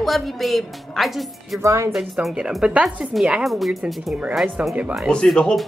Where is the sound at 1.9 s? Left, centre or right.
Centre.